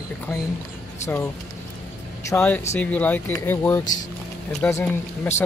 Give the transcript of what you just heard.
Keep it clean. So try it, see if you like it. It works. It doesn't mess up.